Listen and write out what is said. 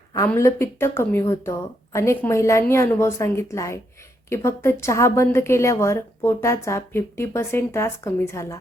आम्लपित्त कमी होतं. अनेक महिलांनी अनुभव सांगितला आहे की फक्त चहा बंद केल्यावर पोटाचा 50% त्रास कमी झाला.